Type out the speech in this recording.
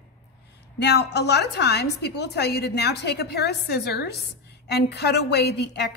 Now, a lot of times people will tell you to now take a pair of scissors and cut away the